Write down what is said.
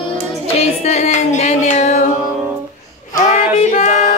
Jason and Daniel. Happy.